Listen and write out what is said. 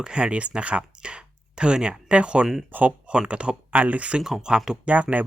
แฮร์ริสนะครับ เธอเนี่ยได้ค้นพบผลกระทบอันลึกซึ้งของความทุกข์ยากใน